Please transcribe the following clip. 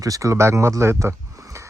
25 kilo बॅगमधलं येतं.